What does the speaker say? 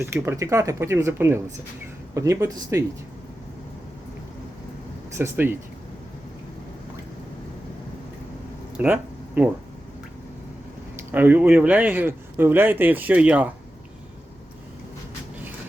Протікати, потім зупинилося. От нібито стоїть. Все стоїть. Да? Мур. А уявляєте, якщо я.